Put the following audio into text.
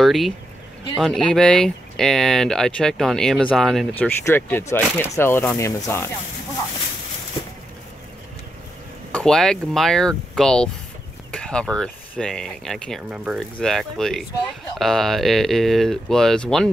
30 on eBay, and I checked on Amazon and it's restricted, so I can't sell it on Amazon. Quagmire Golf cover thing. I can't remember exactly. It was $1.